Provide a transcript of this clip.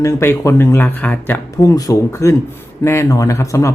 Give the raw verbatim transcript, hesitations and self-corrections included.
หนึ่งไปคนหนึ่งราคาจะพุ่งสูงขึ้นแน่นอนนะครับสำหรับ